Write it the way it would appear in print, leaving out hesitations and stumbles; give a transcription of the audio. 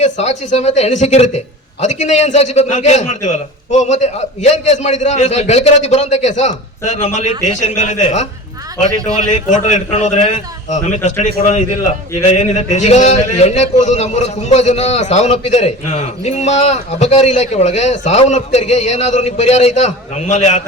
ಸಾಕ್ಷಿ ಸಮೇತ ಎಣೆ ಸಿಕ್ಕಿರುತ್ತೆ. ಅದಕ್ಕಿನ್ನ ಏನ್ ಸಾಕ್ಷಿ ಬೇಕು ನಮ್ಗೆ? ನಾವು ಕೇಸ್ ಮಾಡ್ತೀವಲ್ಲ. ಓ, ಮತ್ತೆ ಏನ್ ಕೇಸ್ ಮಾಡಿದ್ರಾ? ಬೆಳಕರಾತಿ ಬರೋಂತ ಕೇಸಾ? ಸರ್, ನಮ್ಮಲ್ಲಿ ಸ್ಟೇಷನ್ ಮೇಲೆ ಇದೆ. ಹಾ? 42 ಅಲ್ಲಿ ಕೋರ್ಟ್ ಅಲ್ಲಿ ಇಟ್ಕೊಂಡು ಹೋದ್ರೆ ನಮಗೆ ಕಸ್ಟಡಿ ಕೊಡೋ ಇದಿಲ್ಲ. ಈಗ ಏನಿದೆ ಈಗ ಸ್ಟೇಷನ್ ಎಣ್ಣೆ ಕುಡಿದು ನಮ್ಮೂರಲ್ಲಿ ತುಂಬಾ ಜನ ಸಾವನ್ನಪ್ಪಿದ್ದಾರೆ. ನಿಮ್ಮ ಅಬಕಾರಿ ಇಲಾಖೆ ಒಳಗೆ ಸಾವನ್ನಪ್ಪಿದರಿಗೆ ಏನಾದ್ರೂ ನಿಮ್ ಪರಿಹಾರ ಐತಾ? ನಮ್ಮಲ್ಲಿ ಆ.